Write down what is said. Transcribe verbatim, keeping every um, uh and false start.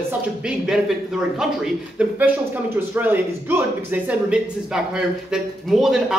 Such a big benefit for their own country, the professionals coming to Australia is good because they send remittances back home that more than